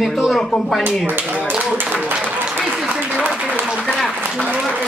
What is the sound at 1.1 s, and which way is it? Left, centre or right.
Speech, right.